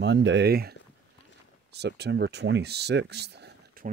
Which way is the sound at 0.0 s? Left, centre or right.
Right.